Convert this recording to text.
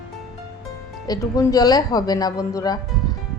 এটুকুন জলে হবে না বন্ধুরা।